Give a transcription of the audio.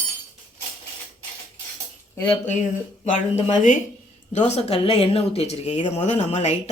இதை இந்த மாதிரி தோசைக்கல்லில் எண்ணெய் ஊற்றி வச்சுருக்கேன். இதை நம்ம லைட்டாக.